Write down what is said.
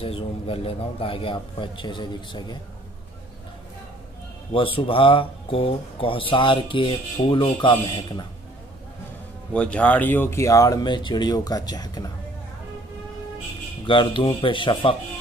Zoom कर लेता हूँ ताकि आपको अच्छे से दिख सके। वह सुबह को कोहसार के फूलों का महकना, वो झाड़ियों की आड़ में चिड़ियों का चहकना, गर्दों पे शफक।